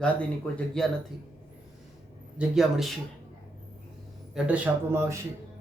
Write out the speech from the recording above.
ગાદીની કોઈ જગ્યા નથી, જગ્યા મળશે, એડ્રેસ આપવામાં આવશે.